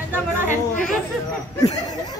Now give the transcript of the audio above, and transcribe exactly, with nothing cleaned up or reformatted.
बड़ा है।